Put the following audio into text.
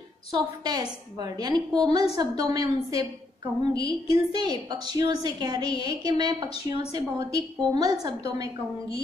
Softest word, यानी कोमल शब्दों में उनसे कहूंगी। किनसे? पक्षियों से कह रही है कि मैं पक्षियों से बहुत ही कोमल शब्दों में कहूंगी।